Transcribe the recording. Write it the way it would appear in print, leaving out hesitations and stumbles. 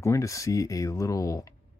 Going to see a little